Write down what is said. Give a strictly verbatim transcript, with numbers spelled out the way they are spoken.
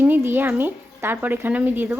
চিনি দিয়ে আমি তারপর এখানে আমি দিয়ে দেবো।